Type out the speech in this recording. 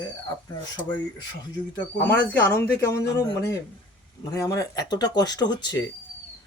আপনারা সবাই সহযোগিতা করুন। আমার আজকে আনন্দে কেমন যেন মানে মানে আমার এতটা কষ্ট হচ্ছে।